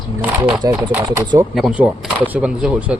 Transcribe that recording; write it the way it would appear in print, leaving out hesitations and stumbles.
900, 1000, 1100, 1200, 1300, 500, 1400, 1500, 1600.